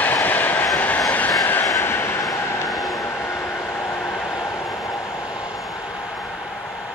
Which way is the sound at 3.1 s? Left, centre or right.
Left.